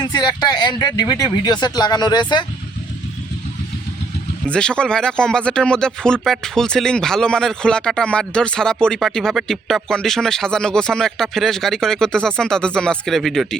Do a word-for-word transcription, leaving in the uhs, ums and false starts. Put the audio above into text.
ইঞ্চির একটা Android DVD video set লাগানো রয়েছে। যে সকল ভাইরা কম বাজেটের মধ্যে ফুল প্যাট, ফুল সিলিং, ভালো মানের, খোলা কাটা মারধর ছাড়া পরিপাটিভাবে টিপটপ কন্ডিশনে সাজানো গোছানো একটা ফ্রেশ গাড়ি ক্রয় করতে চাচ্ছেন, তাদের জন্য আজকের এই ভিডিওটি।